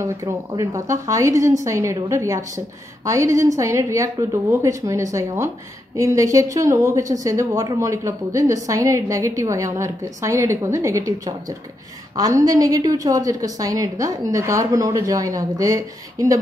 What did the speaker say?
வைக்கிறோம் அப்படின்னு பார்த்தா hydrogen சைனைடோட reaction. Hydrogen cyanide react with OH minus ion. இந்த ஹெச்சும் இந்த ஓஹெச்சும் சேர்ந்து வாட்டர் மாலிகுலாக போகுது. இந்த சைனைடு நெகட்டிவ் அயானாக இருக்குது. சைனைடுக்கு வந்து நெகட்டிவ் சார்ஜ் இருக்குது. அந்த நெகட்டிவ் சார்ஜ் இருக்க சைனைடு தான் இந்த கார்பனோட ஜாயின் ஆகுது. இந்த.